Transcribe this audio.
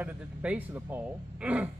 At the base of the pole.